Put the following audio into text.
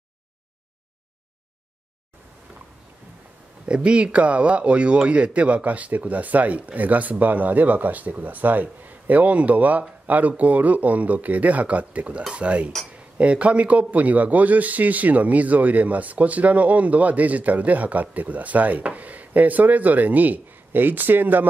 ビーカーはお湯を入れて沸かしてください。ガスバーナーで沸かしてください。温度はアルコール温度計で測ってください。紙コップには 50cc の水を入れます。こちらの温度はデジタルで測ってください。それぞれに1円玉。